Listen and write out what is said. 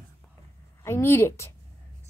I need it.